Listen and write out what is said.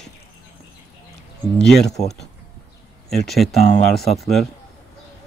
Hereford erkək danaları satılır.